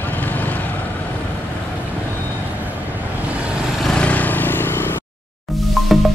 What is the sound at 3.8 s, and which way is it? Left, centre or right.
Vehicle, centre.